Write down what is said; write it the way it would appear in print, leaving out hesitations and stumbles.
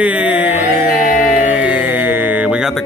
We got the